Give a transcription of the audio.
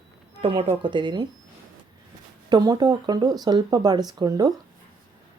Tomato ಹಾಕೋತಿದ್ದೀನಿ. Tomato ಹಾಕ್ಕೊಂಡು ಸ್ವಲ್ಪ ಬಾಡಿಸ್ಕೊಂಡು.